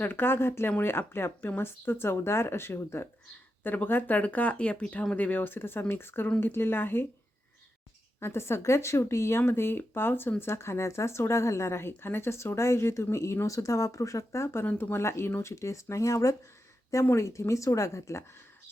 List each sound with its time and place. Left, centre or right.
0.0 s speech: left
8.2 s speech: left
14.6 s speech: left